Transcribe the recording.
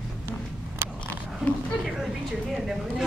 I can't really beat your hand, Emily.